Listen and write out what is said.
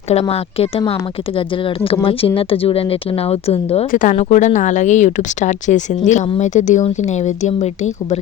ఇక్కడ మా అక్క అయితే మా అమ్మకైతే గజ్జలు కడుతుంది. ఇంకా మా చిన్నత్త చూడండి ఎట్లా నవ్వుతుందో. తను కూడా నాలాగే యూట్యూబ్ స్టార్ట్ చేసింది. అమ్మ అయితే దేవునికి నైవేద్యం పెట్టి కొబ్బరి.